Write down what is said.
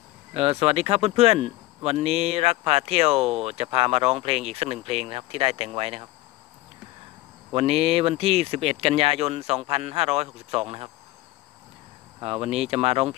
สวัสดีครับเพื่อนๆ วันนี้รักพาเที่ยวจะพามาร้องเพลงอีกสักหนึ่งเพลงนะครับที่ได้แต่งไว้นะครับ วันนี้วันที่ 11 กันยายน 2562 นะครับ วันนี้จะมาร้อง